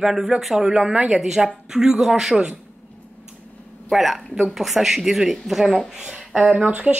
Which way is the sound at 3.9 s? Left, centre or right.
Centre.